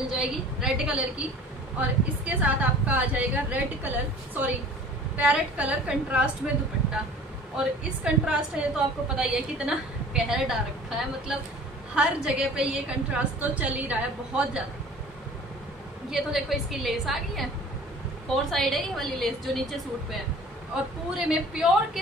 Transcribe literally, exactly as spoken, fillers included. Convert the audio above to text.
जाएगी red colour की, और इसके साथ आपका आ जाएगा red colour sorry parrot colour contrast में दुपट्टा। और इस कंट्रास्ट है तो आपको पता ही है कितना कहर डाल रखा है, मतलब हर जगह पे ये कंट्रास्ट तो चल ही रहा है बहुत ज़्यादा। ये तो देखो इसकी लेस आ गई है, फोर साइड है ये वाली लेस जो नीचे सूट पे है, और पूरे में प्योर के।